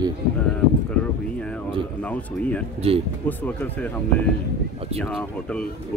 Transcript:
मुकर्रर हुई हैं और अनाउंस हुई हैं, उस वक्त से हमने यहाँ होटल।